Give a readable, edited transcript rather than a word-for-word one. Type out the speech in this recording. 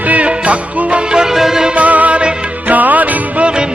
பக்குவம் வந்தது மானே, நான் இன்பம்.